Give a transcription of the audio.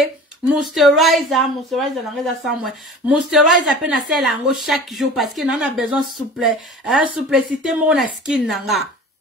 Moisturizer na ngai eza somewhere. Moisturizer mpe nasalela yango chaque jour parce que naa na besoin souple, souplicité moko na skin na nga.